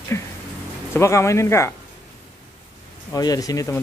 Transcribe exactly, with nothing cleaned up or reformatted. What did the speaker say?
Coba Kak mainin, Kak. Oh iya, di sini teman.